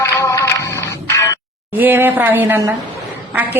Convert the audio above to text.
ఏమే ప్రవీణ్ అన్న, ఆ.